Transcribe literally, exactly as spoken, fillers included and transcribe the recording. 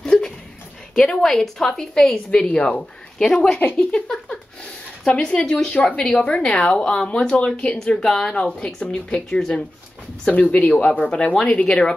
Get away, it's Toffee Faye's video. Get away. So I'm just gonna do a short video of her now. Um, once all her kittens are gone, I'll take some new pictures and some new video of her. But I wanted to get her up.